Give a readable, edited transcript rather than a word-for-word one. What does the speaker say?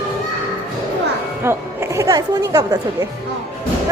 우와. 어, 해가 손인가 보다, 저게. 어.